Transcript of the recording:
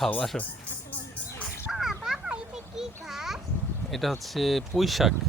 খাও, আসো। বাবা, এটা কি ঘাস? এটা হচ্ছে পুঁই শাক।